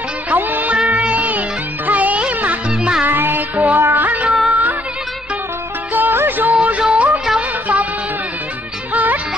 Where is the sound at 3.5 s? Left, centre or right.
Right.